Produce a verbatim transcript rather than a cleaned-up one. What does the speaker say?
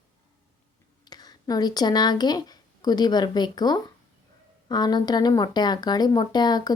ನೋಡಿ, ಚೆನ್ನಾಗಿ ಕುದಿ ಬರಬೇಕು. ಆನಂತರನೇ ಮೊಟ್ಟೆ ಹಾಕೊಳ್ಳಿ. ಮೊಟ್ಟೆ ಹಾಕಿದ.